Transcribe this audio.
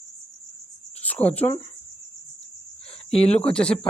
చూసుకోవచ్చు. ఈ ఇల్లుకి వచ్చేసి.